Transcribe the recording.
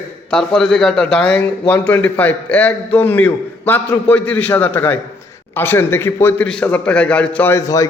তারপরে যে গাড়িটা ডায়াং 125, একদম নিউ, মাত্র 35,000 টাকায়। আসেন দেখি 35,000 টাকায় গাড়ি চয়েস হয়।